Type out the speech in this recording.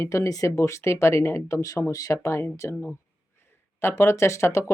তো নিচে বসতেই পারি না, একদম সমস্যা পায়ের জন্য। তারপরে চেষ্টা তো।